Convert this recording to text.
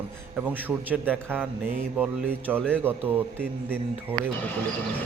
এবং সূর্যের দেখা নেই বললেই চলে। গত 3 দিন ধরে উপকূলে কোনো।